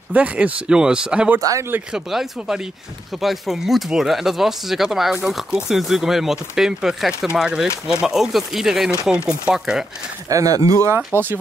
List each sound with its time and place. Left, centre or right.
0.1 s speech: centre
10.3 s speech: right
11.1 s speech: right